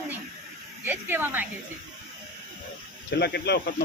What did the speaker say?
નહીં, એ જ કહેવા માંગે છે. છેલ્લા કેટલા વખતનો?